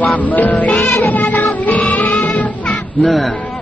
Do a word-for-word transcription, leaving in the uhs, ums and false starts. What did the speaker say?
ว่ำเอ่ย แม่เรือล่มแล้ว เนื้อ